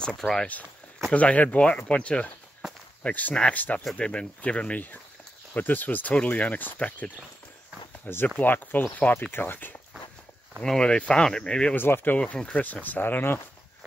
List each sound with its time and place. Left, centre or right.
0.0 s speech: centre
1.1 s speech: left
3.3 s speech: left
5.5 s speech: left
10.8 s speech: left
11.7 s speech: left